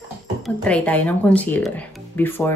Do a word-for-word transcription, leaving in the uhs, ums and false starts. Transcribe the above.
Mag-try tayo ng concealer before.